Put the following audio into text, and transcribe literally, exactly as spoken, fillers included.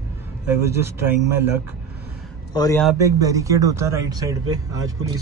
I was just trying my luck. और यहाँ पे एक बैरिकेड होता है राइट साइड पे, आज पुलिस।